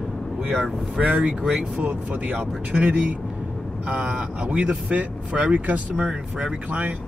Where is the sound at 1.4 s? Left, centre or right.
Centre.